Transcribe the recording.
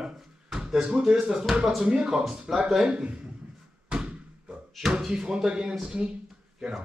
Das Gute ist, dass du immer zu mir kommst. Bleib da hinten. So, schön tief runtergehen ins Knie. Genau.